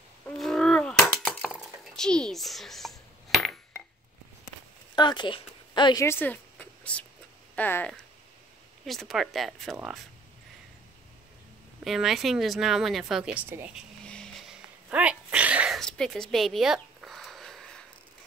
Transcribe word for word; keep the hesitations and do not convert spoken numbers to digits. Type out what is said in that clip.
Jeez. Okay. Oh, here's the, uh, here's the part that fell off. Man, my thing does not want to focus today. Alright, let's pick this baby up.